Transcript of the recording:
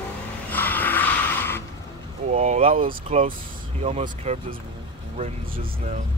Whoa, that was close. He almost curbed his rims just now.